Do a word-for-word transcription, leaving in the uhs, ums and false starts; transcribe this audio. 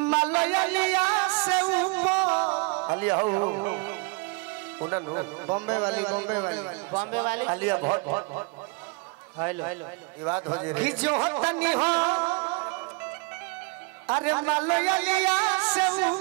मलयलिया से ऊपर। आलिया हो उना नो। बॉम्बे वाली, बॉम्बे वाली, बॉम्बे वाली। आलिया भट्ट। हेलो। विवाद हो जे कि जो तनी हो अरे मलयलिया से।